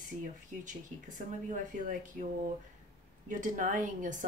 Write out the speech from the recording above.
See your future here, because some of you, I feel like you're denying yourself.